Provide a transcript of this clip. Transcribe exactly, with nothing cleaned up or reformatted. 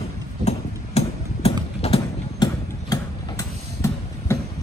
(no speech)